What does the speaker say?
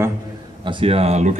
Hacia lo que